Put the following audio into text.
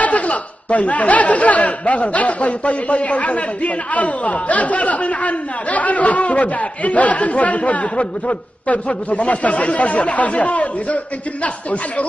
تغلط. طيب طيب طيب بغلط. طيب طيب طيب طيب طيب دين الله غصب عنك وعن عروبتك. بترد بترد بترد بترد. طيب بترد بترد. ما أستاذ زياد، أستاذ زياد، أستاذ زياد. يا زلمة انت الناس تحكي عن.